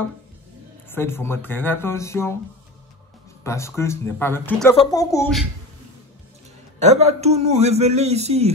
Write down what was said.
Faites vraiment très attention parce que ce n'est pas avec toutes les femmes qu'on couche. Elle va tout nous révéler ici.